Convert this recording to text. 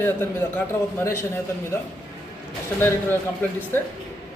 అతని మీద, కాట్రావత్ నరేష్ అనే అతని మీద అసిస్టెంట్ డైరెక్టర్ గారు కంప్లైంట్ ఇస్తే.